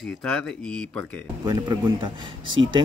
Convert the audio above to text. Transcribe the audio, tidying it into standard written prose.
Visitar y por qué? Buena pregunta. Si.